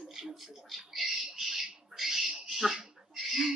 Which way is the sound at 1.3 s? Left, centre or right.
Centre.